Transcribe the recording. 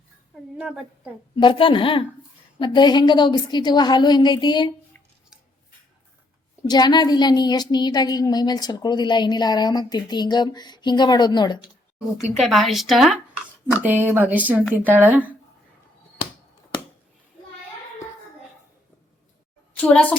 ಅಣ್ಣ ಬರ್ತಾನೆ. ಬರ್ತಾನ. ಮತ್ತೆ ಹೆಂಗದಾವ ಬಿಸ್ಕಿಟ್, ಹಾಲು ಹೆಂಗೈತಿ? ಜಾಣ ಅದಿಲ್ಲ ನೀ, ಎಷ್ಟು ನೀಟಾಗಿ ಹಿಂಗೆ ಮೈ ಮೇಲೆ ಚಲ್ಕೊಳ್ಳೋದಿಲ್ಲ, ಏನಿಲ್ಲ, ಆರಾಮಾಗಿ ತಿಂತಿ. ಹಿಂಗೆ ಹಿಂಗೆ ಮಾಡೋದು ನೋಡು. ಉಪ್ಪಿನಕಾಯಿ ಭಾಳ ಇಷ್ಟ. ಮತ್ತೆ ಭಾಗ್ಯಶ್ರೀ ಒಂದು ತಿಂತಾಳ. ಚೂಡ.